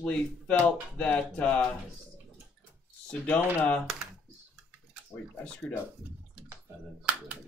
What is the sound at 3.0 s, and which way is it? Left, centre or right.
Speech, centre.